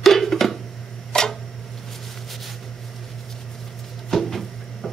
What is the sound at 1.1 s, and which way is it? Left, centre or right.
Tick-tock, left.